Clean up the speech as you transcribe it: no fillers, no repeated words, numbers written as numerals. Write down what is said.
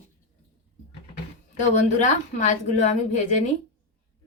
তো বন্ধুরা, মাছগুলো আমি ভেজে নিই।